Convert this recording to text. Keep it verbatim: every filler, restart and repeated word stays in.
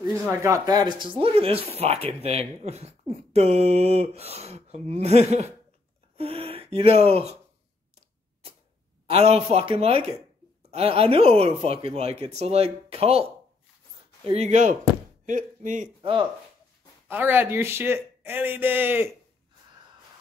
The reason I got that is just look at this fucking thing. Duh. You know, I don't fucking like it. I, I knew I wouldn't fucking like it. So, like, Cult, there you go. Hit me up. I ride your shit any day.